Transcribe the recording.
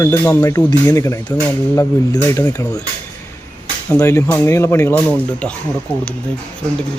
Front നന്നായിട്ട് ഒതുങ്ങി നിൽക്കണേ, ഇത് നല്ല വലുതായിട്ടാണ് നിൽക്കണത്. എന്തായാലും അങ്ങനെയുള്ള പണികളാണ് ഉണ്ട് കേട്ടോ ഇവിടെ കൂടുതൽ. ഫ്രണ്ട്.